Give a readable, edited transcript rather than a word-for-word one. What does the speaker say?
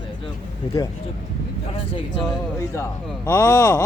어디? 저 파란색 있잖아요. 의자. 아.